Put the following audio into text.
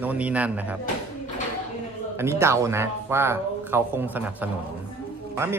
โน่นนี่นั่นนะครับ อันนี้เดานะว่าเขาคงสนับสนุน ว่ามี